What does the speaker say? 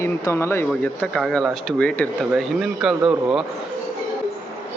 ಇಂಥವನ್ನೆಲ್ಲ ಇವಾಗ ಎತ್ತಕ್ಕಾಗಲ್ಲ, ಅಷ್ಟು ವೇಟ್ ಇರ್ತವೆ. ಹಿಂದಿನ ಕಾಲದವರು.